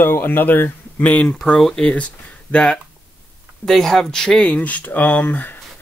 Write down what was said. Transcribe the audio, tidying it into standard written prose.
So another main pro is that they have changed.